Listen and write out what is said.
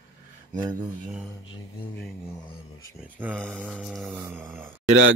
There goes John Jacob Jingleheimer Smith. La, la, la, la, la. Get out.